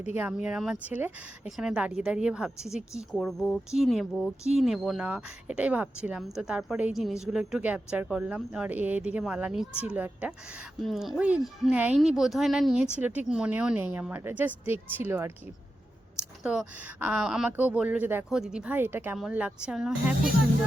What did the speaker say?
এদিকে আমি আর আমার ছেলে এখানে দাঁড়িয়ে দাঁড়িয়ে ভাবছি যে কী করব, কী নেব, কী নেব না, এটাই ভাবছিলাম। তো তারপর এই জিনিসগুলো একটু ক্যাপচার করলাম। আর এদিকে মালা নিচ্ছিল একটা, ওই নেয়নি বোধ হয়, না নিয়েছিল ঠিক মনেও নেই আমার, জাস্ট দেখছিল আর কি। তো আমাকেও বললো যে দেখো দিদি ভাই এটা কেমন লাগছে। আমি বললাম হ্যাঁ খুব সুন্দর।